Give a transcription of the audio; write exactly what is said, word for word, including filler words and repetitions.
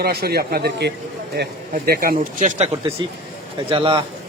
সরাসরি আপনাদেরকে দেখানোর চেষ্টা করতেছি। জেলা।